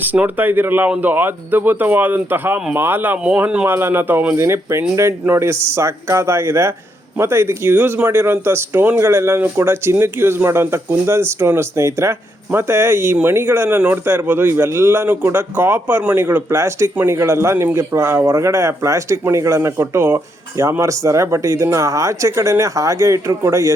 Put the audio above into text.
ನೋಡ್ತಾ ಇದ್ದೀರಲ್ಲ, ಒಂದು ಅದ್ಭುತವಾದಂತಹ ಮಾಲ, ಮೋಹನ್ ಮಾಲನ ತಗೊಂಬಂದಿನಿ. ಪೆಂಡೆಂಟ್ ನೋಡಿ, ಸಖತ್ತಾಗಿದೆ. ಮತ್ತು ಇದಕ್ಕೆ ಯೂಸ್ ಮಾಡಿರುವಂಥ ಸ್ಟೋನ್ಗಳೆಲ್ಲನೂ ಕೂಡ ಚಿನ್ನಕ್ಕೆ ಯೂಸ್ ಮಾಡುವಂಥ ಕುಂದನ್ ಸ್ಟೋನು ಸ್ನೇಹಿತರೆ. ಮತ್ತು ಈ ಮಣಿಗಳನ್ನು ನೋಡ್ತಾ ಇರ್ಬೋದು, ಇವೆಲ್ಲನೂ ಕೂಡ ಕಾಪರ್ ಮಣಿಗಳು, ಪ್ಲಾಸ್ಟಿಕ್ ಮಣಿಗಳೆಲ್ಲ. ನಿಮಗೆ ಹೊರಗಡೆ ಪ್ಲಾಸ್ಟಿಕ್ ಮಣಿಗಳನ್ನು ಕೊಟ್ಟು ಯಾಮಾರಿಸ್ತಾರೆ. ಬಟ್ ಇದನ್ನು ಆಚೆ ಕಡೆನೇ ಹಾಗೆ ಇಟ್ಟರು ಕೂಡ.